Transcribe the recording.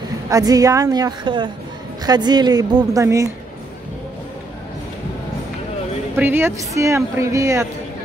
Одеяниях ходили и бубнами. Привет всем, привет!